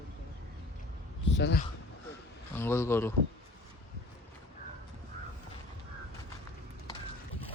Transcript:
चला आंघोळ करू.